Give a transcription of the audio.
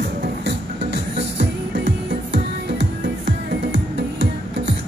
Baby, your fire is lighting me up.